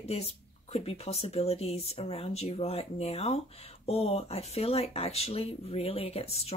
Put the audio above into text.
There's could be possibilities around you right now, or I feel like actually really I get strong.